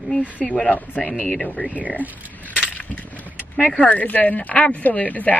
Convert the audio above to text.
Let me see what else I need over here. My cart is an absolute disaster.